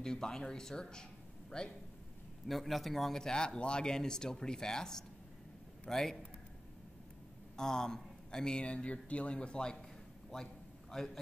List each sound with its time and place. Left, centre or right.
0.0 s a man's voice: centre
2.4 s a man's voice: centre
7.5 s a man's voice: centre
10.3 s a sound: centre